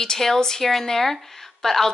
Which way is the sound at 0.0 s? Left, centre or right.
Left.